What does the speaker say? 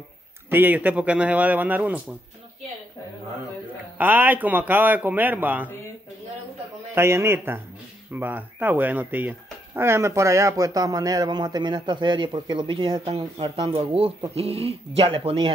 Tía, ¿y usted por qué no se va a devanar uno, pues? No quiere. No quiere. Ay, como acaba de comer, va. Sí, no le gusta comer. Está llenita. Va, está bueno, tía. Hágame por allá, pues de todas maneras vamos a terminar esta serie porque los bichos ya se están hartando a gusto. Ya le ponía.